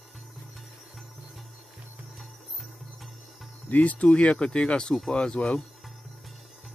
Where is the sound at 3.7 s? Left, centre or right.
Left.